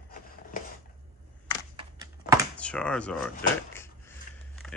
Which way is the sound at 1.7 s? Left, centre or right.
Centre.